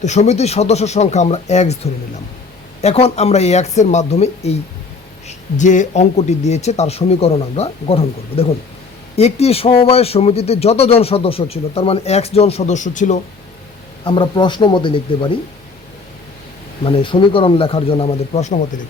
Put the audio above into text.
তো সমিতির সদস্য সংখ্যা আমরা এক্স ধরে নিলাম। এখন আমরা এই এক্সের মাধ্যমে এই যে অঙ্কটি দিয়েছে তার সমীকরণ আমরা গঠন করব। দেখুন, একটি সমবায় সমিতিতে যতজন সদস্য ছিল, তার মানে এক্স জন সদস্য ছিল, আমরা প্রশ্ন মতে লিখতে পারি, মানে সমীকরণ লেখার জন্য আমাদের প্রশ্ন মতে লিখতে।